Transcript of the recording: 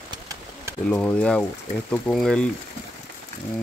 Del ojo de agua. Esto con el